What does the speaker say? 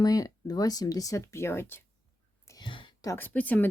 2,75. Так, спицями.